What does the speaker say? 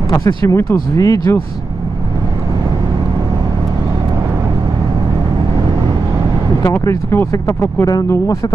Assisti muitos vídeos. Então acredito que você que está procurando uma, você